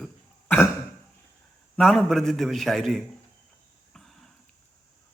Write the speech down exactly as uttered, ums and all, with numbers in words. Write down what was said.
ನಾನು ಬರೆದಿದ್ದೆ ಒಂದು ಶಾಯರಿ.